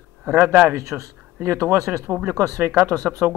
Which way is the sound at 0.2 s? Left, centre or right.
Right.